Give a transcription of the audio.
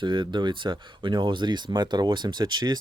Дивіться, у нього зріс 1,86 м.